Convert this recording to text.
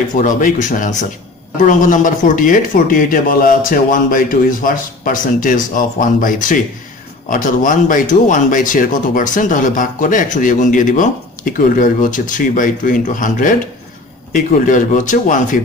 4 হবে এই কোশ্চেনের আনসার। তারপর অঙ্ক নাম্বার 48, 48-এ বলা আছে 1/2 is what percentage of 1/3, অর্থাৎ 1/2 1/3 এর কত পার্সেন্ট, তাহলে ভাগ করে 100 দিয়ে গুণ দিয়ে দিব, ইকুয়াল টু আসবে হচ্ছে 3/2 into 100, equal to আসবে হচ্ছে 150।